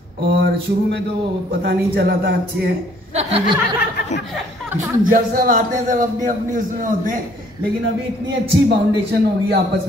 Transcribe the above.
और शुरू में तो पता नहीं चला था अच्छे हैं, जब सब आते हैं सब अपनी अपनी उसमें होते हैं, लेकिन अभी इतनी अच्छी बाउंडेशन होगी आपस।